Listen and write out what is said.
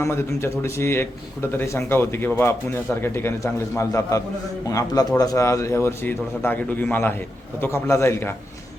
मध्ये तुमच्या थोडीशी एक कुठंतरी शंका होती की बाबा पुण्यासारख्या ठिकाणी चांगलेच माल जातात, मग आपला थोडासा आज या वर्षी थोडासा डागीडुगी माल आहे तर तो खपला जाईल का?